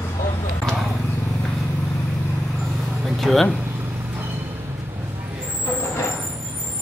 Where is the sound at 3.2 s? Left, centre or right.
Centre.